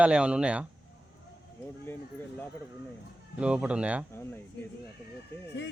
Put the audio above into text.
ఏమైనా ఉన్నాయా? రోడ్డు లేని కూడా లోపల ఉన్నాయి. లోపల ఉన్నాయా? ఉన్నాయి. మీరు అటు పోతే.